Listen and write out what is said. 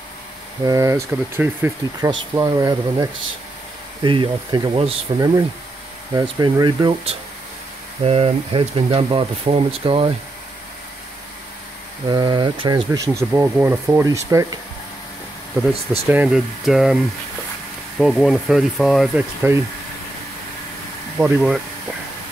It's got a 250 cross flow out of an XE, I think it was, from memory. It's been rebuilt. Head's been done by a performance guy. Transmission's a Borg Warner 40 spec, but it's the standard Borg Warner 35 XP bodywork.